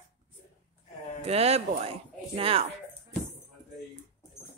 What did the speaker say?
Good boy. Now.